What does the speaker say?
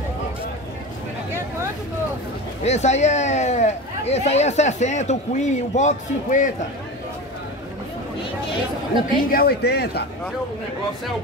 Esse aí é 60, o Queen, o Box 50. O King é 80. O negócio é o